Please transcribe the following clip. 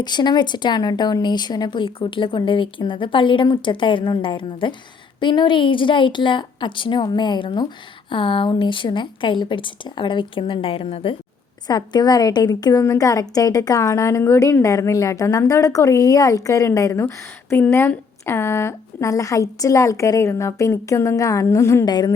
ദക്ഷിണം വെച്ചിട്ടാണ് കേട്ടോ ഉണ്ണീശുവിനെ പുൽക്കൂട്ടിൽ കൊണ്ട് വെക്കുന്നത്. പള്ളിയുടെ മുറ്റത്തായിരുന്നു ഉണ്ടായിരുന്നത്. പിന്നെ ഒരു ഏജ്ഡ് ആയിട്ടുള്ള അച്ഛനും അമ്മയായിരുന്നു ഉണ്ണീശുവിനെ കയ്യിൽ പിടിച്ചിട്ട് അവിടെ വെക്കുന്നുണ്ടായിരുന്നത്. സത്യം പറയട്ടെ, എനിക്കിതൊന്നും കറക്റ്റായിട്ട് കാണാനും കൂടി ഉണ്ടായിരുന്നില്ല കേട്ടോ. നമ്മുടെ അവിടെ കുറേ ആൾക്കാരുണ്ടായിരുന്നു. പിന്നെ നല്ല ഹൈറ്റുള്ള ആൾക്കാരായിരുന്നു. അപ്പോൾ എനിക്കൊന്നും കാണുന്നൊന്നും ഉണ്ടായിരുന്നില്ല.